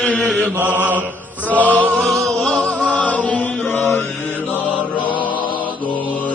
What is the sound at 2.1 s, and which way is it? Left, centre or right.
Music, centre.